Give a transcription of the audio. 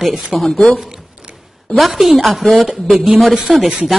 اصفهان گفت وقتی این افراد به بیمارستان رسیدند.